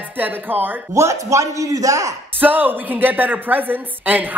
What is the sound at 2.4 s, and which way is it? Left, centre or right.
A woman's voice, right.